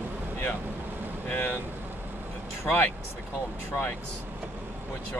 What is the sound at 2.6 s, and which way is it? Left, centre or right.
Speech, left.